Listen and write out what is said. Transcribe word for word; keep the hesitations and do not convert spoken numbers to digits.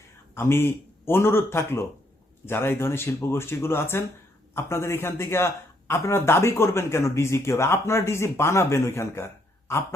আমি অনুরোধ থাকলো, যারা এই ধরনের শিল্পগোষ্ঠীগুলো আছেন, আপনাদের এখান থেকে আপনারা দাবি করবেন কেন ডিজি কি হবে? আপনারা ডিজি বানাবেন ওইখানকার। আপনার।